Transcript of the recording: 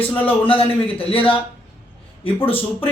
కేసులలో ఉన్నదని మీకు తెలియదా? ఇప్పుడు సుప్రీం